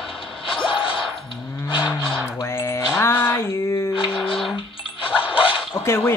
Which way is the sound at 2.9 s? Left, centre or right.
Left.